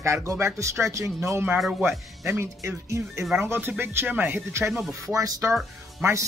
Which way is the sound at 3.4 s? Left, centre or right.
Right.